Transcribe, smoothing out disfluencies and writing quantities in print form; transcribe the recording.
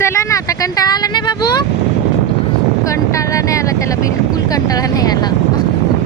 चला ना आता, कंटाळा आला नाही बाबू? कंटाळा नाही आला त्याला, बिलकुल कंटाळा नाही आला.